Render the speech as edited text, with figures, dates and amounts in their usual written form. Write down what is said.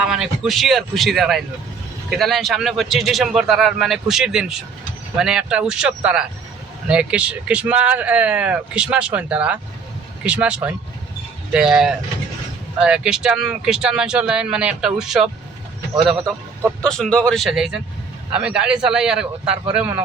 মানে খুশি আর খুশি দেখাইল। কিতালেন সামনে 25 ডিসেম্বর তারার মানে খুশির দিন, মানে একটা উৎসব তারা, মানে ক্রিসমাস কইন তারা, ক্রিসমাস কইন। তে খ্রিস্টান মানুষের লাইন মানে একটা উৎসব। ও দেখো তো কত সুন্দর করে সাজাইছেন। আমি গাড়ি চালাই আর তারপরে মনে।